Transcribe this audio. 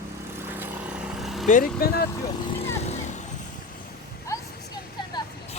Berik ben atıyor. Alışmışken bir tane daha atıyor.